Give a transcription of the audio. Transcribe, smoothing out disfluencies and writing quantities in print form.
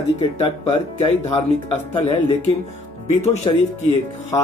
नदी के तट पर कई धार्मिक स्थल हैं, लेकिन बिथो शरीफ की एक खास।